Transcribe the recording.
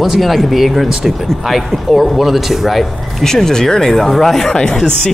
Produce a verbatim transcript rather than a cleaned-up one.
Once again, I could be ignorant and stupid. I or one of the two, right? You should have just urinated on it. Right, right. Just see.